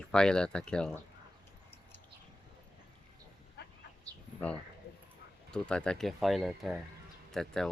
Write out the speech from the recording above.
Fajne takie o. No. Tutaj takie fajne te.